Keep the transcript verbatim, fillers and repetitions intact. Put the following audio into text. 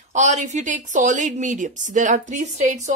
Or if you take solid mediums, there are three states.